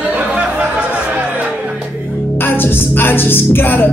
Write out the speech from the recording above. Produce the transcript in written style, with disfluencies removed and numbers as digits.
I just gotta.